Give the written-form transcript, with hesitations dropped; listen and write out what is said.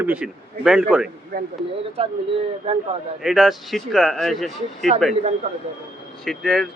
Machine band করে। Band করে, এটা 4 মিলি ব্যান্ড করা যায়। এটা sheet band. Band করা যায়। শীটের।